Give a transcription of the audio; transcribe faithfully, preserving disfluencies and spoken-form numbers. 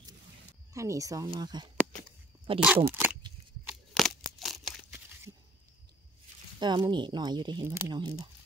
ทางนี้สองหน่อค่ะ พอดีต้ม แต่ว่าหมู่นี้น้อยอยู่เด้ เห็นบ่พี่น้อง เห็นบ่